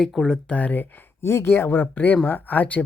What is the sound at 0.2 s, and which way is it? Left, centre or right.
Speech, centre.